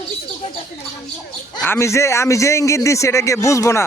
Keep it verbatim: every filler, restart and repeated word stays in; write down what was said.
আমি যে আমি যে ইঙ্গিত দিচ্ছি এটাকে বুঝবো না।